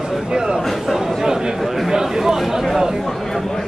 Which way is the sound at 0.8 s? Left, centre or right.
Centre.